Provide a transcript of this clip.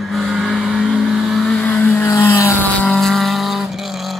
(no speech)